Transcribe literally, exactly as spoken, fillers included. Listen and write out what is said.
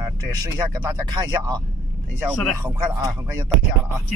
展示一下给大家看一下啊。等一下我们很快了啊，很快就到家了啊。